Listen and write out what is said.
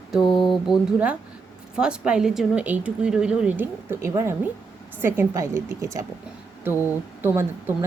তো বন্ধুরা, ফার্স্ট পাইলের জন্য এইটুকুই রইল রিডিং। তো এবার আমি সেকেন্ড পাইলের দিকে যাব। তো তোমরা।